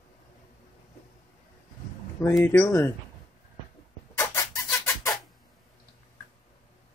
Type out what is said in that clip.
What are you doing?